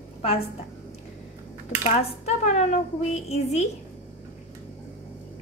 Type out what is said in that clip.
Pasta. তো pasta বানানো খুবই ইজি।